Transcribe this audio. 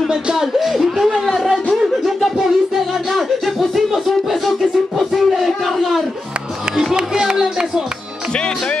Mental. Y tú en la Red Bull nunca pudiste ganar. Te pusimos un peso que es imposible de cargar. ¿Y por qué hablan de eso? Sí, está bien.